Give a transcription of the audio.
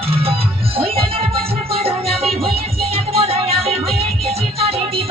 ওই রাঙার মাঝের পাড়ায় আমি হয়েছি আত্মরায়, আমি হয়ে গেছি তারে।